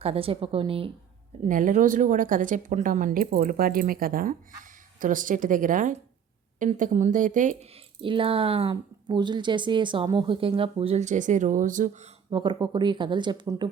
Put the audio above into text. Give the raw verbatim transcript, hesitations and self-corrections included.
కథ చెప్పుకొని నెల రోజులు కూడా కథ చెప్పుకుంటామండి. పోలిపాడ్యమే కదా తులసి చెట్టు దగ్గర. ఇంతకుముందు అయితే ఇలా పూజలు చేసి, సామూహికంగా పూజలు చేసి రోజు ఒకరికొకరు ఈ కథలు చెప్పుకుంటూ.